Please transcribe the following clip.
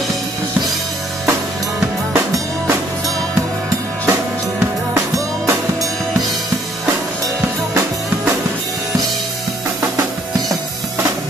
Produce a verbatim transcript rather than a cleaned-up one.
(no speech)